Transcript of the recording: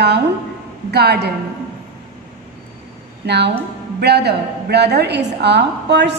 Garden. Now brother. Brother is a person.